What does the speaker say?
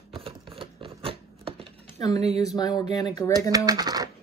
I'm going to use my organic oregano.